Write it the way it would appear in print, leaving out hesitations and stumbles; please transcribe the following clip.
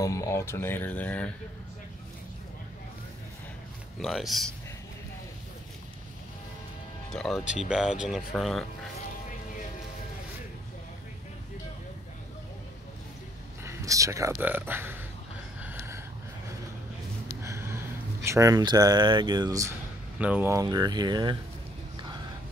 Alternator there. Nice. The RT badge on the front. Let's check out that. Trim tag is no longer here.